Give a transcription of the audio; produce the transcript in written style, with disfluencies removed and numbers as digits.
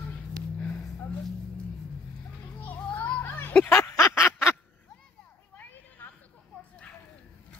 Why are you doing obstacle courses for me?